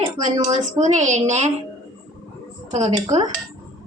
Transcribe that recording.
ಒಂದು 3 ಸ್ಪೂನ್ ಎಣ್ಣೆ ತಗೋಬೇಕು.